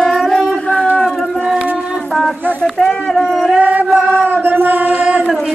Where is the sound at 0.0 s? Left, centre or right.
Centre.